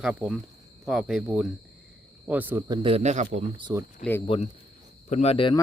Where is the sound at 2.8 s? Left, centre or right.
Right.